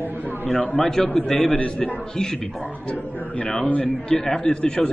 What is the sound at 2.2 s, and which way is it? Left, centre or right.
Speech, centre.